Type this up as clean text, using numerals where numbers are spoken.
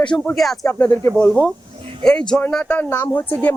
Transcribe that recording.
সম্পর্কে আজকে আপনাদেরকে বলবো। এই ঝর্ণাটার নাম হচ্ছে গিয়ে।